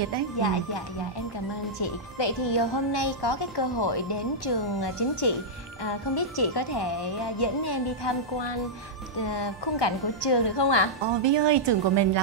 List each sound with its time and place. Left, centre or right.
2.1 s a woman's voice: left
11.2 s a woman's voice: right